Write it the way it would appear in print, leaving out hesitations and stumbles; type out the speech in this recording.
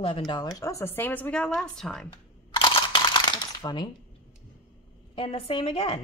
$11. Oh, that's the same as we got last time. That's funny. And the same again.